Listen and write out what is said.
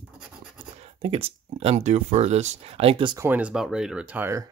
I think I'm due for this. I think this coin is about ready to retire.